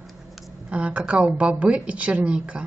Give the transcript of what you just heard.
Какао-бобы и черника.